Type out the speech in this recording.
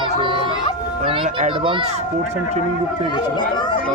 কারণ এরা advance sports and training group থেকে গেছিলো।